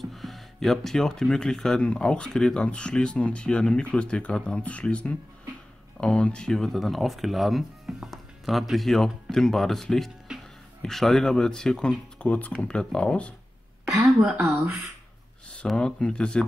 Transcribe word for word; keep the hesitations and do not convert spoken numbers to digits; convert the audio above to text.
Ihr habt hier auch die Möglichkeit, ein AUX-Gerät anzuschließen und hier eine MicroS D-Karte anzuschließen. Und hier wird er dann aufgeladen. Dann habt ihr hier auch dimmbares Licht. Ich schalte ihn aber jetzt hier kurz komplett aus. Power off. So, damit ihr seht,